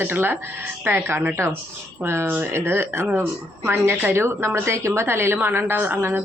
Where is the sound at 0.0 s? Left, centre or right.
Right.